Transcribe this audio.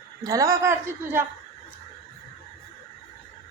झाला का आरती तुझ्या?